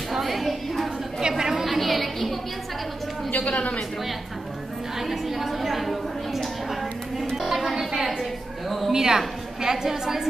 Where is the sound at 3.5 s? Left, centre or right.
Left.